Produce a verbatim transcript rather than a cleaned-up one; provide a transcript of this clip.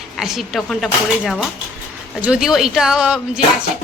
অ্যাসিডটা ওখানটা পড়ে যাওয়া। যদিও এটা যে অ্যাসিড।